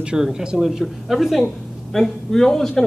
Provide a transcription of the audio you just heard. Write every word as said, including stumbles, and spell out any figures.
And casting literature, everything, and we always kind of.